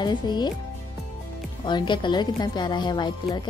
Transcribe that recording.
से ये, और इनका कलर कितना प्यारा है, वाइट कलर का।